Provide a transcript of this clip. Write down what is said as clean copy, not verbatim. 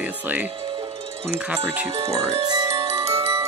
Obviously. 1 copper, 2 quartz.